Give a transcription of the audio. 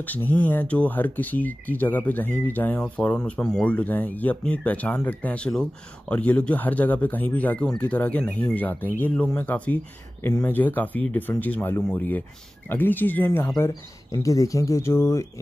नहीं है जो हर किसी की जगह पे जहीं भी जाएं और फ़ौरन उसमें मोल्ड हो जाएं। ये अपनी एक पहचान रखते हैं ऐसे लोग, और ये लोग जो हर जगह पे कहीं भी जाके उनकी तरह के नहीं हो जाते हैं। ये लोग में काफ़ी इनमें जो है काफ़ी डिफरेंट चीज़ मालूम हो रही है। अगली चीज़ जो हम यहाँ पर इनके देखें कि जो।